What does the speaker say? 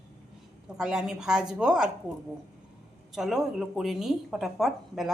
তো কালে আমি ভাজবো আর করব। চলো এগুলো করে নিই ফটাফট, বেলা।